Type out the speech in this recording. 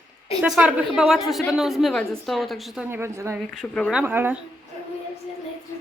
Te farby chyba łatwo się będą zmywać ze stołu, także to nie będzie największy problem, ale.